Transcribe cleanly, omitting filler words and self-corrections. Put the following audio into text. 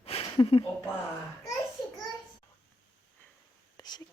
Hoppa. Teşekkür.